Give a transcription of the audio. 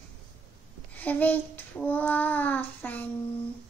Réveille-toi, Fanny.